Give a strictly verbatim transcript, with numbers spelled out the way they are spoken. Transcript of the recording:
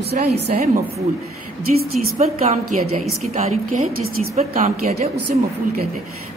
दूसरा हिस्सा है मफूल, जिस चीज़ पर काम किया जाए। इसकी तारीफ क्या है? जिस चीज़ पर काम किया जाए उसे मफूल कहते हैं।